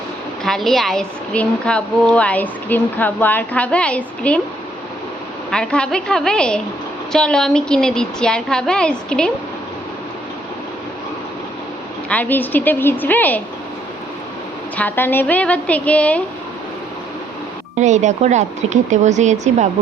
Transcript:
খালি আইসক্রিম খাবো, আইসক্রিম খাবো। আর খাবে আইসক্রিম? আর খাবে? খাবে? চলো আমি কিনে দিচ্ছি। আর খাবে আইসক্রিম? আর বৃষ্টিতে ভিজবে? ছাতা নেবে এবার থেকে? আর এই দেখো রাত্রে খেতে বসে গেছি বাবু।